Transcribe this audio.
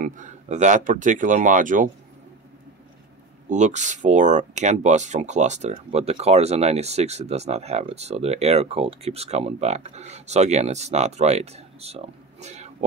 That particular module looks for CAN bus from cluster, but the car is a 96, it does not have it, so the error code keeps coming back. So again, it's not right. So.